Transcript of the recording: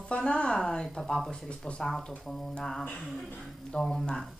Orfana, il papà poi si è risposato con una donna.